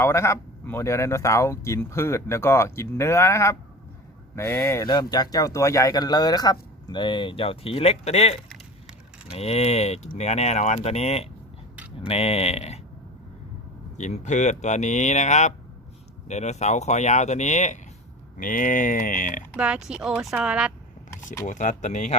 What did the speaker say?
นะครับ โมเดลไดโนเสาร์กินพืชแล้วก็กินเนื้อนะครับ นี่เริ่มจากเจ้าตัวใหญ่กันเลยนะครับนี่เจ้าทีเล็กตัวนี้ นี่กินเนื้อแน่นอนตัวนี้ นี่ กินพืชตัวนี้นะครับ ไดโนเสาร์คอยาวตัวนี้ นี่ บราคิโอซอรัส บราคิโอซอรัสตัวนี้ครับ